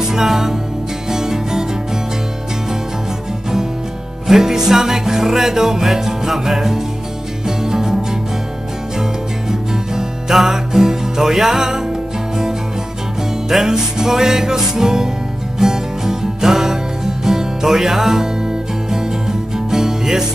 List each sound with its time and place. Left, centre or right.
0.1 s music: centre
4.3 s music: centre
9.5 s music: centre
13.5 s music: centre